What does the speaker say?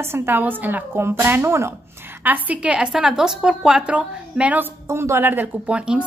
Centavos en la compra en uno. Así que están a 2 por 4 menos $1 del cupón.